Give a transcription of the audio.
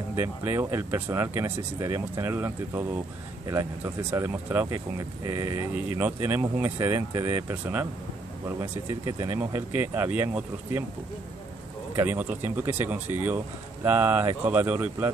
De empleo el personal que necesitaríamos tener durante todo el año. Entonces se ha demostrado que y no tenemos un excedente de personal, vuelvo a insistir que tenemos el que había en otros tiempos, y que se consiguió las escobas de oro y plata.